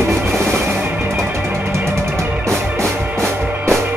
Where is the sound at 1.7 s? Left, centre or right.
Right.